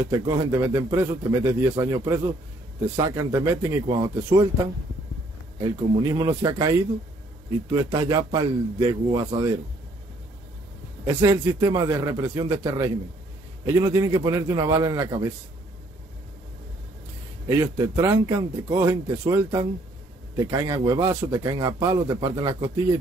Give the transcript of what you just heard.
Te cogen, te meten preso, te metes 10 años preso, te sacan, te meten y cuando te sueltan, el comunismo no se ha caído y tú estás ya para el desguazadero. Ese es el sistema de represión de este régimen. Ellos no tienen que ponerte una bala en la cabeza. Ellos te trancan, te cogen, te sueltan, te caen a huevazo, te caen a palo, te parten las costillas.